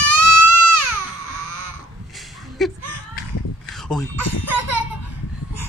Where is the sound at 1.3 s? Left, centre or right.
Right.